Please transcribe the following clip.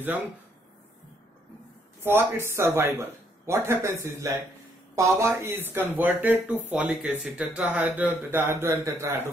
For its survival. What happens is like PABA is converted to folic acid, tetrahydro, dihydro and tetrahydro.